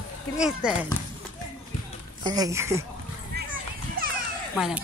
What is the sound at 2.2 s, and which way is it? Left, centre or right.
Speech, centre.